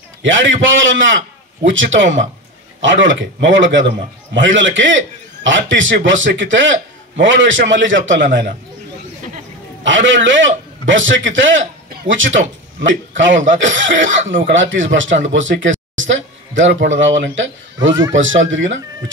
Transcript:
యాడికి పోవాలన్నా ఉచితం అమ్మా, ఆడోళ్ళకి, మగవాళ్ళకి కాదమ్మా. మహిళలకి ఆర్టీసీ బస్సు ఎక్కితే, మగవాళ్ళ విషయం మళ్ళీ చెప్తాను నాయన, ఆడోళ్ళు బస్సు ఎక్కితే ఉచితం. కావాలి దాకా నువ్వు ఇక్కడ RTC bus stand bus ఎక్కేస్తే Devarapadu రావాలంటే రోజు 10 సార్లు తిరిగినా.